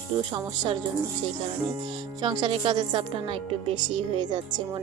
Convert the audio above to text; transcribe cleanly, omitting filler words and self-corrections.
একটু সমস্যার জন্য, সেই কারণে সংসারের কাজের চাপটা না একটু বেশি হয়ে যাচ্ছে। মনে।